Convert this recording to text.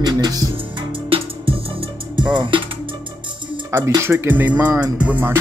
Communist. I be tricking they mind with my.